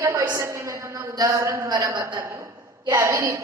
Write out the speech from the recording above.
હોઈ શકે. મેં તમને ઉદાહરણ દ્વારા બતાવ્યું કે આવી રીતે.